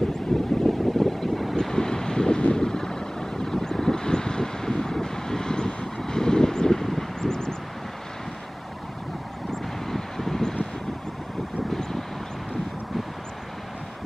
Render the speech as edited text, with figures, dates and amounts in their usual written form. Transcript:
(no speech)